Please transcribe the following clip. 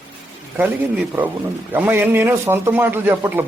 కలిగింది ప్రభునందు. అమ్మ, నేనే సొంత మాటలు చెప్పట్లే.